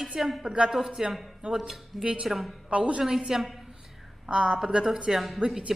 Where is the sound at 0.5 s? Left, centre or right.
Centre.